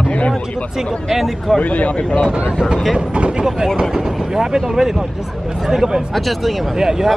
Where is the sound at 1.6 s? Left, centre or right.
Left.